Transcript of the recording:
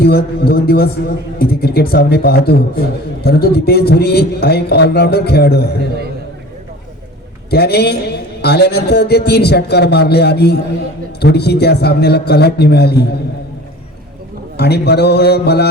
दिवस 2 दिवस इथे क्रिकेट सामने पाहतो, परंतु दीपेश धुरी हा एक ऑलराऊंडर खेळाडू आहे. त्याने आल्यानंतर जे तीन षटकार मारले आणि थोडीशी त्या सामन्याला कलाटणी मिळाली आणि बरोबर मला.